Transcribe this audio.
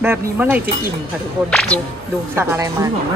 แบบนี้เมื่อไหร่จะอิ่มค่ะทุกคนดูสั่งอะไรมา